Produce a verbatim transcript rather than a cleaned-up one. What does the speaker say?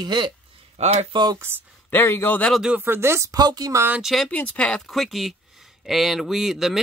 Hit. All right, folks. There you go. That'll do it for this Pokemon Champions Path Quickie. And we, the mission.